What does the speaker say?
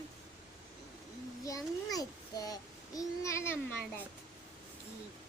എന്നിട്ട് ഇങ്ങനെ മടക്കി.